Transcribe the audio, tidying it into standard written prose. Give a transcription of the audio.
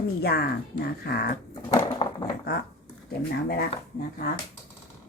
มียางนะคะ เนี่ยก็เตรียมน้ำไว้แล้วนะคะ